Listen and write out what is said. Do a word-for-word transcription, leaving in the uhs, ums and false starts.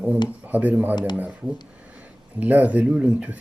Onun haberi mahalle merfu. La zelulun.